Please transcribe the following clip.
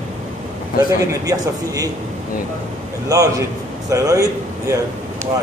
فتجد ان بيحصل فيه إيه؟ إيه. ال enlarged thyroid هي.